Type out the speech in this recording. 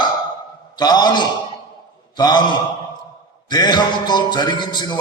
తాను తాను దేహముతో జరిగించిన.